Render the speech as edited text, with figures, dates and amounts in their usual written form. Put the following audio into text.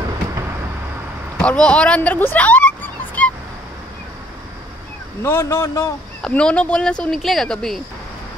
और वो और अंदर घुस रहा है, और अंदर घुस गया। No no no. अब नो नो बोलने से वो निकलेगा कभी?